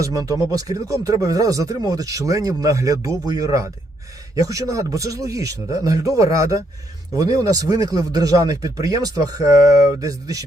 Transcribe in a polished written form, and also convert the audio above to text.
Менеджментом або з керівником, треба відразу затримувати членів наглядової ради. Я хочу нагадати, бо це ж логічно, да? Наглядова рада, вони у нас виникли в державних підприємствах десь.